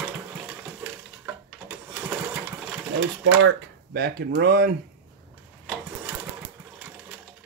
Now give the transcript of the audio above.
No spark, back and run.